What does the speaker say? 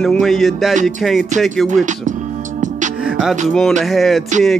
And when you die, you can't take it with you. I just wanna have 10.